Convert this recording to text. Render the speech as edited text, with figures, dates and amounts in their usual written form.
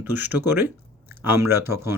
তুষ্ট করে আমরা তখন।